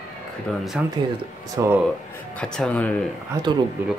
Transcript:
그런 상태에서 가창을 하도록 노력.